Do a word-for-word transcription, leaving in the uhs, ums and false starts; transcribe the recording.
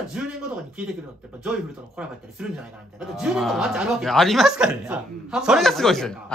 じゅうねんごとかに聞いてくるのってやっぱジョイフルとのコラボやったりするんじゃないかなみたいな。だってじゅうねんごもワンチャンあるわけ。ありますからね。そう。それがすごいですよね。